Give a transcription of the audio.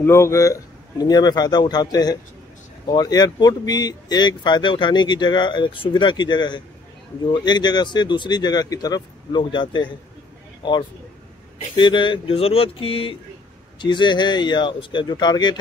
लोग दुनिया में फ़ायदा उठाते हैं और एयरपोर्ट भी एक फ़ायदा उठाने की जगह, एक सुविधा की जगह है, जो एक जगह से दूसरी जगह की तरफ लोग जाते हैं और फिर जो ज़रूरत की चीज़ें हैं या उसका जो टारगेट।